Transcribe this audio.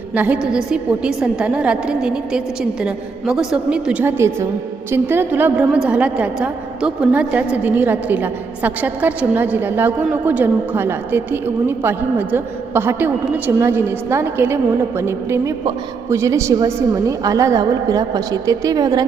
नाही तुजसी पोटी संतान, रात्रींदिनी तेच चिंतन, मग स्वप्नी तुझ्या तेच चिंतन. तुला भ्रम झाला त्याचा, तो पुन्हा त्याच दिनी रात्रीला साक्षात्कार चिमणाजीला, लागू नको जन्मुखाला. तेथे येऊनी पाही मज. पहाटे उठून चिमणाजीने स्नान केले मौनपणे, प्रेमे पूजिले शिवासी मने, आला दावल पिरापाशी. तेथे व्याघ्रां.